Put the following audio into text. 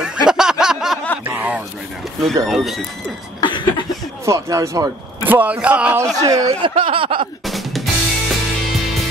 I'm not hard right now. Okay, okay. Shit. Fuck, now he's hard. Fuck, oh shit.